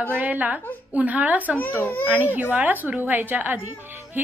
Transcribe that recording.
वेळेला उन्हाळा संपतो आणि हिवाळा सुरू व्हायच्या आधी ही.